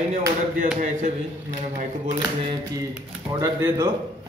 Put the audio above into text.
मैंने ऑर्डर दिया था ऐसे भी, मैंने भाई को बोले थे कि ऑर्डर दे दो।